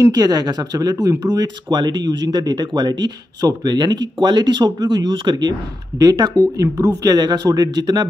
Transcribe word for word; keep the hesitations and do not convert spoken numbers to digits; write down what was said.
किया जाएगा सबसे पहले to improve its quality using the data quality software, यानी कि क्वालिटी सॉफ्टवेयर को यूज करके डेटा को इंप्रूव किया जाएगा, सो that जितना।